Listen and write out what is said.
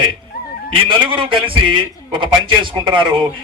ఈ నలుగురు కలిసి ఒక పని చేసుకుంటున్నారు.